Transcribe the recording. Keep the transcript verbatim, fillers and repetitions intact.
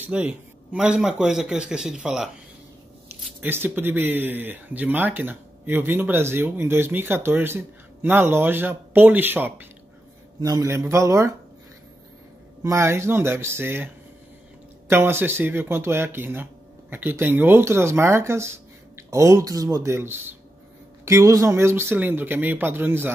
Isso daí. Mais uma coisa que eu esqueci de falar. Esse tipo de, de máquina eu vi no Brasil em dois mil e quatorze na loja Polishop. Não me lembro o valor, mas não deve ser tão acessível quanto é aqui, né? Aqui tem outras marcas, outros modelos que usam o mesmo cilindro, que é meio padronizado.